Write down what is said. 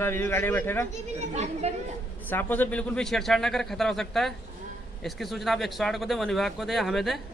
गाड़ी में बैठेगा। सांपों से बिल्कुल भी छेड़छाड़ ना करें, खतरा हो सकता है। इसकी सूचना आप 108 को दें, वन विभाग को दें या हमें दें।